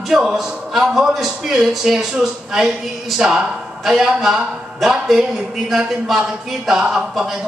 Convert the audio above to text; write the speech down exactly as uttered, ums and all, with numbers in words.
Diyos, ang Holy Spirit, si Jesus ay iisa. Kaya nga, dati hindi natin makikita ang Panginoon.